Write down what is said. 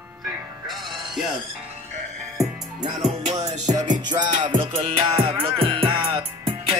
Yeah. 901 Shelby Drive, look alive, look alive.